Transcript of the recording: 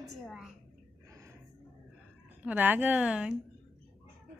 ᱨᱟᱜᱟᱹᱧ᱾